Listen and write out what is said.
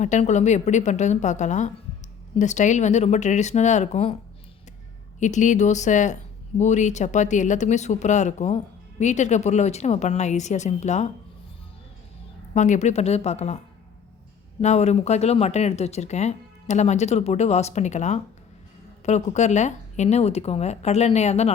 Mutton குழம்பு எப்படி பண்ணுறதுன்னு பார்க்கலாம். இந்த ஸ்டைல் வந்து ரொம்ப ட்ரெடிஷ்னலாக இருக்கும். இட்லி, தோசை, பூரி, சப்பாத்தி எல்லாத்துக்குமே சூப்பராக இருக்கும். வீட்டில் இருக்க பொருளை வச்சு நம்ம பண்ணலாம் ஈஸியாக, சிம்பிளாக. வாங்க எப்படி பண்ணுறது பார்க்கலாம். நான் ஒரு 3/4 கிலோ மட்டன் எடுத்து வச்சுருக்கேன். நல்லா மஞ்சத்தூள் போட்டு வாஷ் பண்ணிக்கலாம். அப்புறம் குக்கரில் எண்ணெய் ஊற்றிக்கோங்க. கடலை எண்ணெயாக இருந்தால்.